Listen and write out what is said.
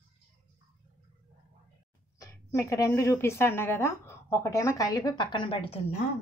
మీకు రెండు చూపిస్తాను కదా, ఒకటేమో కలిపి పక్కన పెడుతున్నా.